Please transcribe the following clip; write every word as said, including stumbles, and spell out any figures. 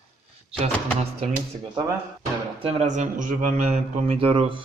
Ciasto na stolnicy gotowe. Dobra, tym razem używamy pomidorów.